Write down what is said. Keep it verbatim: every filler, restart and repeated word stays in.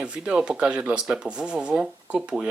W wideo pokazie dla sklepu W W W kropka kupuję.